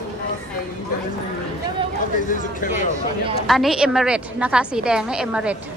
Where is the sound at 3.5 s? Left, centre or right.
Centre.